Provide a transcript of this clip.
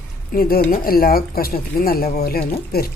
ഇതൊന്ന് എല്ലാ കഷ്ണത്തിലും നല്ലപോലെ ഒന്ന് പുരട്ടി.